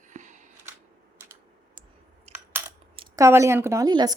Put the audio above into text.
కావాలి అనుకున్న వాళ్ళు ఇలా.